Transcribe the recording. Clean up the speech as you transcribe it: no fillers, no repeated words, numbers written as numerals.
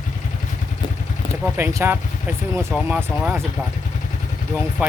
เฉพาะแผงชาร์จไปซื้อมือสองมา 250 บาท ดวงไฟ